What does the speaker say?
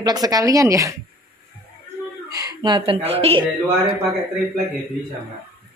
Triplek sekalian ya. Ngoten. Kalau di luarnya pakai triplek ya bisa, Mbak.